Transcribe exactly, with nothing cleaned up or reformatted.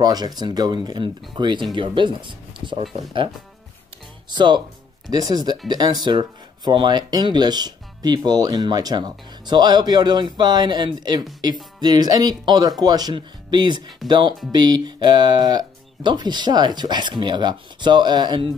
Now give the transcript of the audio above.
Projects and going and creating your business. Sorry for that. So this is the, the answer for my English people in my channel. So I hope you are doing fine, and if, if there's any other question, please don't be uh, don't be shy to ask me. Okay? So uh, and.